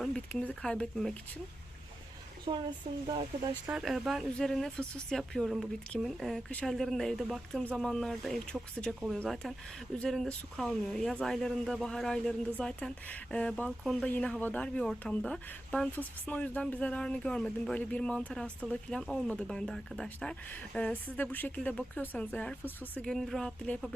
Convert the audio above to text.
Bitkimizi kaybetmemek için. Sonrasında arkadaşlar ben üzerine fısfıs yapıyorum bu bitkimin. Kış aylarında evde baktığım zamanlarda ev çok sıcak oluyor. Zaten üzerinde su kalmıyor. Yaz aylarında, bahar aylarında zaten balkonda yine havadar bir ortamda. Ben fısfısın o yüzden bir zararını görmedim. Böyle bir mantar hastalığı falan olmadı bende arkadaşlar. Siz de bu şekilde bakıyorsanız eğer fısfısı gönül rahatlığıyla yapabilirsiniz.